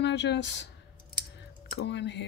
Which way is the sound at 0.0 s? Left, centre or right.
Left.